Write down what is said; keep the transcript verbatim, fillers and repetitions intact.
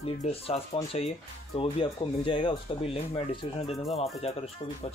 Lead star चाहिए तो वो भी आपको मिल जाएगा, उसका भी लिंक मैं डिस्क्रिप्शन में दे दूँगा, वहाँ पर जाकर उसको भी।